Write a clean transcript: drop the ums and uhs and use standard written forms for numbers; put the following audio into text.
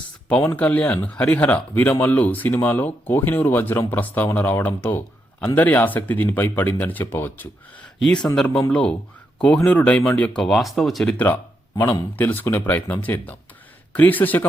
పవన్ కళ్యాణ్ హరిహర వీరమల్లు సినిమాలో కోహినూరు వజ్రం ప్రస్తావన రావడంతో అందరి ఆసక్తి దీనిపై పడిందని చెప్పవచ్చు. ఈ సందర్భంలో కోహినూరు డైమండ్ యొక్క వాస్తవ చరిత్ర మనం తెలుసుకునే ప్రయత్నం చేద్దాం. క్రీస్తు శకం